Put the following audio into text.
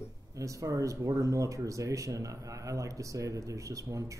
And as far as border militarization, I like to say that there's just one